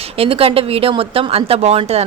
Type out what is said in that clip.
ఎందుకంటే వీడియో మొత్తం అంత బాగుంటుంది.